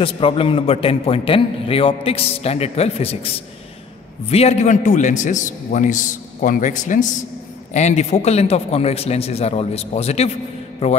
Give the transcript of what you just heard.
Problem number 10.10, Ray Optics, Standard 12 Physics. We are given two lenses. One is convex lens, and the focal length of convex lenses are always positive, provided.